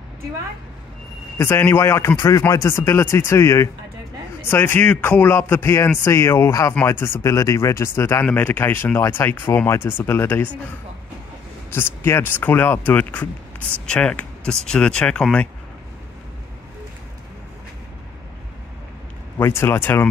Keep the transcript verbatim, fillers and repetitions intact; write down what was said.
Do I? Is there any way I can prove my disability to you? I don't know. So if you call up the P N C, it'll have my disability registered and the medication that I take for my disabilities. Just, yeah, just call it up, do a check. Just do the check on me. Wait till I tell them.